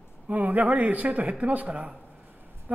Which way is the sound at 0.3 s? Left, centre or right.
Right.